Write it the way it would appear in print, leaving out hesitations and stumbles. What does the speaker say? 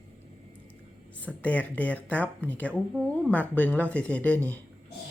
สแต็กแดกตับนี่ก็ โอ้ มักเบิ่งลาวแท้ๆ เด้อนี่